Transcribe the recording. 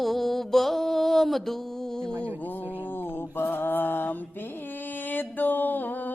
Дубом, дубом, під.